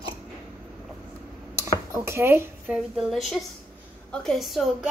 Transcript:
Okay, very delicious. Okay, so.